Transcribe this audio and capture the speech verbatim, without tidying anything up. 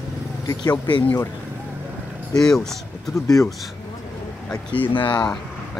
O que que é o penhor? Deus, é tudo Deus. Aqui na, na